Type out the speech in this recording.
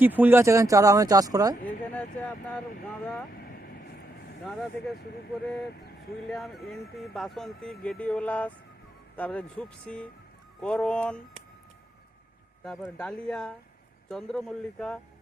কি ফুল গাছ এখানে চারা আমাদের চাষ করা হয়? এখানে আছে আপনার গাঁদা, গাঁদা থেকে শুরু করে সুইলিয়াম, এন্টি, বাসন্তী, গেডিওলাস, তারপরে ঝুপসি, করণ, তারপরে ডালিয়া, চন্দ্রমল্লিকা।